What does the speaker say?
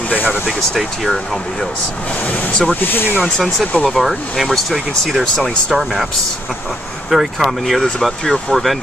They have a big estate here in Holmby Hills. So we're continuing on Sunset Boulevard, and we're still, you can see they're selling star maps. Very common here. There's about 3 or 4 vendors.